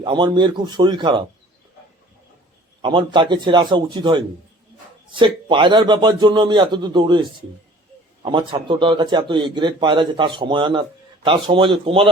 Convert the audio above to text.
আমার মেয়ের খুব শরীর খারাপ, আমার তাকে ছেড়ে আসা উচিত হয়নি। সে পায়রার ব্যাপার জন্য আমি এতদূর দৌড়ে এসেছি। আমার ছাত্রটার কাছে এত এ গ্রেড পায়রা যে তার সময় আনার, তার সময় যে তোমার।